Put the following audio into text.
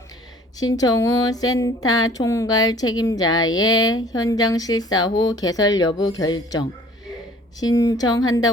신청 후 센터 총괄 책임자의 현장 실사 후 개설 여부 결정. 신청한다고.